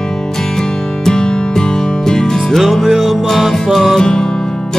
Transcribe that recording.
Please help me, oh my Father.